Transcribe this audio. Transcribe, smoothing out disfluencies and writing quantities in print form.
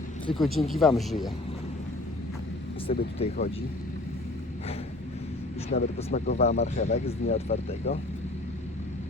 Tylko dzięki wam żyje. I sobie tutaj chodzi. Już nawet posmakowała marchewek z dnia otwartego.